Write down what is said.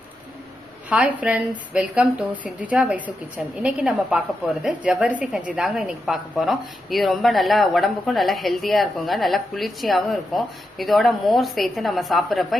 Hi friends, welcome to Sindhuja Vaisu kitchen. இன்னைக்கு நம்ம பார்க்க போகிறது ஜவ்வரிசி கஞ்சி தாங்க இன்னைக்கு பார்க்க போகிறோம். இது ரொம்ப நல்லா உடம்புக்கும் நல்லா ஹெல்த்தியாக இருக்குங்க, நல்லா குளிர்ச்சியாகவும் இருக்கும். இதோட மோர் சேர்த்து நம்ம சாப்பிட்றப்ப